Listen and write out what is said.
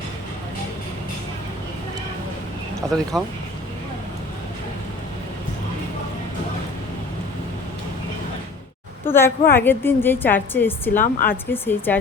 তাড়াতাড়ি খাও। তো দেখো, আগের দিন যেই চার্চে এসেছিলাম, আজকে সেই চার্চে।